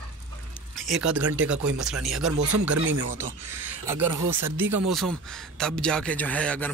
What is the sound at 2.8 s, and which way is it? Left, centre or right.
Speech, right.